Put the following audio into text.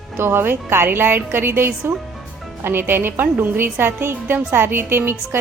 તો હવે કારેલા એડ કરી દઈશું અને તેને પણ ડુંગળી સાથે એકદમ સારી રીતે મિક્સ કરી.